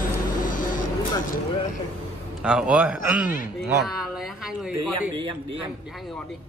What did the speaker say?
À, ôi, ngon. Lấy hai người gọt đi. Để hai người gọt đi.